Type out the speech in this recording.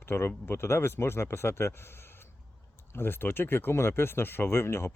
Роботодавець може написати листочок, в якому написано, що ви в нього.